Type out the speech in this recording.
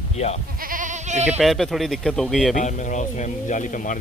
या इसके पैर पे थोड़ी दिक्कत हो गई है अभी। मैं थोड़ा उसमें जाली पे मार।